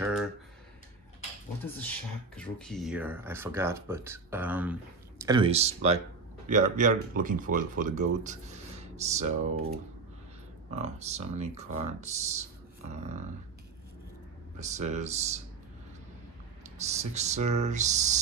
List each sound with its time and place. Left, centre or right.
0.0 s a sound: centre
1.6 s speech: centre
10.8 s speech: centre
14.6 s speech: centre
16.8 s speech: centre